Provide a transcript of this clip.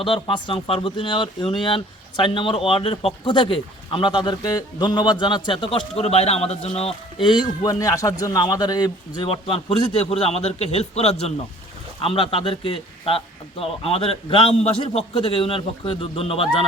সদর ৫ নং পার্বতীনগর ইউনিয়ন ৪ নম্বর ওয়ার্ডের পক্ষ থেকে আমরা তাদেরকে ধন্যবাদ জানাচ্ছি, এত কষ্ট করে বাইরে আমাদের জন্য এই উপহার নিয়ে আসার জন্য, আমাদের এই যে বর্তমান পরিস্থিতি, এই পরিস্থিতি আমাদেরকে হেল্প করার জন্য আমরা তাদেরকে আমাদের গ্রামবাসীর পক্ষ থেকে, ইউনিয়নের পক্ষ থেকে ধন্যবাদ জানাচ্ছি।